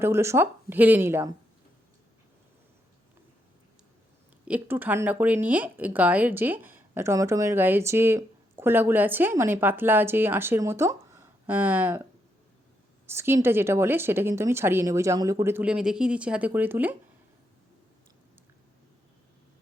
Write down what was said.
টমেটোগুলো সব ঢেলে নিলাম। একটু ঠান্ডা করে নিয়ে গায়ের যে টমেটোমের গায়ে যে খোলাগুলো আছে, মানে পাতলা যে আঁশের মতো স্কিনটা যেটা বলে, সেটা কিন্তু আমি ছাড়িয়ে নেবো। যে আঙুলে করে তুলে আমি দেখিয়ে দিচ্ছি, হাতে করে তুলে।